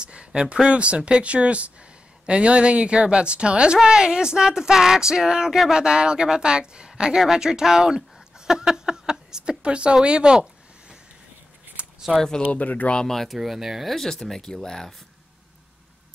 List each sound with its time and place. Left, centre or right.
0.0 s a woman's voice: centre
8.5 s a sound: centre
12.1 s a woman's voice: centre
12.5 s speech: left
12.9 s speech: centre